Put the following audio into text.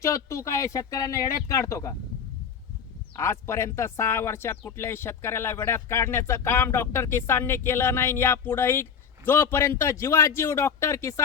तू काय शेतकऱ्यांना येड्यात काढतो का? आजपर्यंत 6 वर्षात कुठल्याही शेतकऱ्याला वेड्यात काढण्याचं काम डॉक्टर किसानने केलं नाही. या पुढेही जोपर्यंत जीवात जीव डॉक्टर किसान.